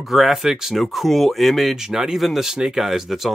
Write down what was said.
Graphics, no cool image, not even the snake eyes that's on